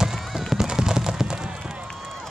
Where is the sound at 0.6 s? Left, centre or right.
Centre.